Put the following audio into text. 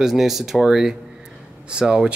His new Citori cell, which